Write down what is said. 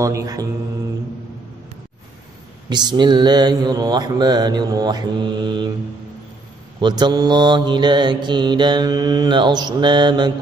الصالحين. بسم الله الرحمن الرحيم. وتالله لأكيدن أصنامكم.